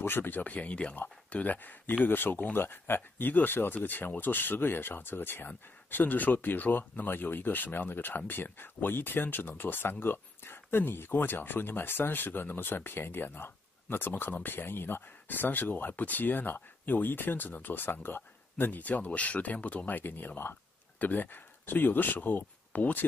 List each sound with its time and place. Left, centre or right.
0.0 s speech: left